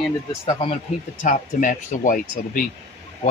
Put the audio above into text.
Sanded this stuff. I'm going to paint the top to match the white, so it'll be white.